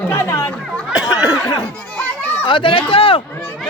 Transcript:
Kanan. Oh, diretso!